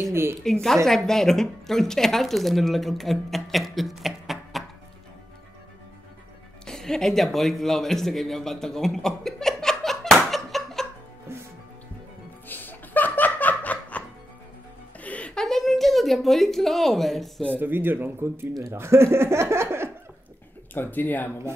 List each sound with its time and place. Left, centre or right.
0.0 s speech: right
0.4 s a woman's voice: centre
6.6 s a man's voice: centre
11.3 s music: right
12.4 s laughter: left
15.0 s music: centre
15.3 s a sound: centre
17.6 s speech: right
20.7 s speech: left